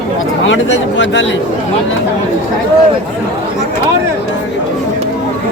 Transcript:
আমার কাছে 45।